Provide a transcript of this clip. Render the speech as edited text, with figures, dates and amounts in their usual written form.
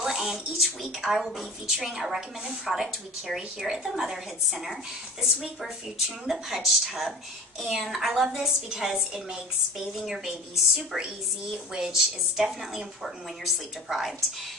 And each week I will be featuring a recommended product we carry here at the Motherhood Center. This week we're featuring the Pudge Tub, and I love this because it makes bathing your baby super easy, which is definitely important when you're sleep deprived.